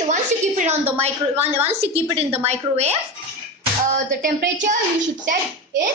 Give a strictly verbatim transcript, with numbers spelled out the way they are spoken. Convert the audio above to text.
Once you keep it on the micro, once you keep it in the microwave, uh, the temperature you should set is